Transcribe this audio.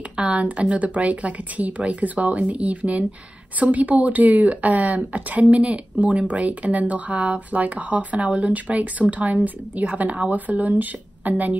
And another break, like a tea break as well in the evening. Some people do a 10-minute morning break and then they'll have like a half an hour lunch break. Sometimes you have an hour for lunch and then you